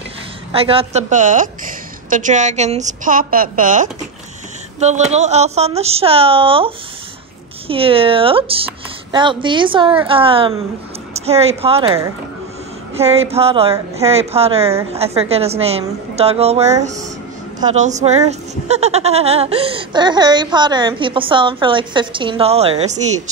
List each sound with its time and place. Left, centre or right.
0.5 s a woman's voice: centre